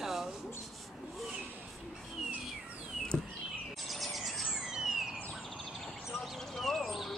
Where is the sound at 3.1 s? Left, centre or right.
Centre.